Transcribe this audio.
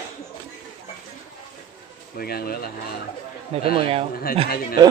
10.000 nữa là này phải 10.000 không? 20.000.